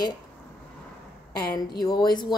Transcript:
And you always want